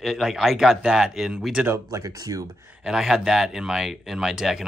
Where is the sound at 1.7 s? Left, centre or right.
Right.